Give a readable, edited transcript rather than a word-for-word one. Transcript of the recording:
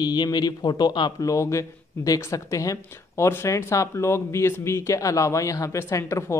ये मेरी फ़ोटो आप लोग देख सकते हैं। और फ्रेंड्स, आप लोग BSB के अलावा यहाँ पे सेंटर फॉर